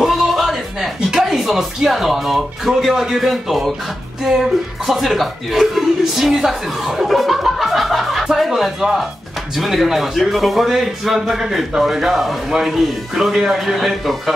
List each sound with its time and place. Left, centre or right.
0.0 s a sound: centre
1.1 s speech: centre
13.7 s speech: centre